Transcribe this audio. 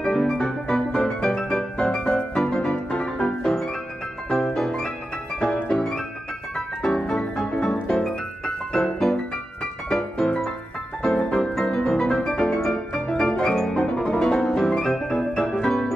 (no speech)